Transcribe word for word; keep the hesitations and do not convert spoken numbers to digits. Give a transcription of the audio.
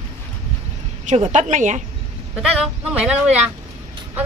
Chưa có tất mấy nhỉ? Có tất đâu, nó mấy là đâu ya.